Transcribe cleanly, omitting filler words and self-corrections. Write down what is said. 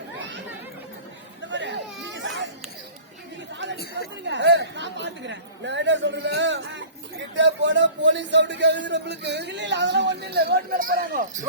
நான் பாத்துக்கிறேன். நான் என்ன சொல்றேன்னா, கிட்ட போனா போலீஸ் சவுண்டு கேக்குது நம்மளுக்கு. இல்ல இல்ல, அதெல்லாம் ஒண்ணு இல்ல, ரோடு மேல போறாங்க.